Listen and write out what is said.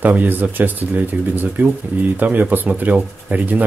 Там есть запчасти для этих бензопил, и там я посмотрел оригинальный.